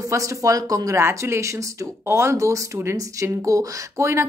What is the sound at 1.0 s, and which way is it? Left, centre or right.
Speech, right.